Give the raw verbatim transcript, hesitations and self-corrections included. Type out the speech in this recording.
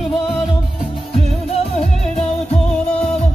Varım.